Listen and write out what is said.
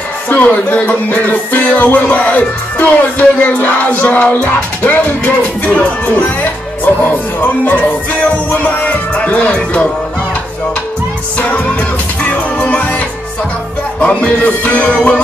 Do it, nigga. In the field with my ex. Do it, nigga. Lies all lot. There you go. Uh-oh. I'm in the field with my ex. There you go. Said I'm in the field with my ex. I'm in the field with